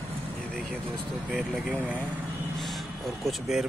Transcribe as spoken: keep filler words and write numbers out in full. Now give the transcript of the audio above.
ये देखिए दोस्तों, बेर लगे हुए हैं और कुछ बेर।